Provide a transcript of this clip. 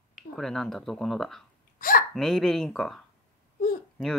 これなんだ、どこのだ。メイベリンか。ニュー